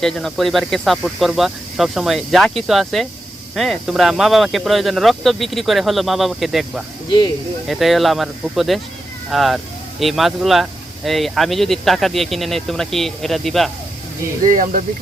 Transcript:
সেই জন্য পরিবারকে সাপোর্ট করবা সবসময়, যা কিছু আছে, হ্যাঁ, তোমরা মা বাবাকে প্রয়োজন রক্ত বিক্রি করে হলো মা বাবাকে দেখবা। এটাই হলো আমার উপদেশ। আর এই মাছগুলা এই আমি যদি টাকা দিয়ে কিনে নেই, তোমরা কি এটা দিবা? জি, আমরা।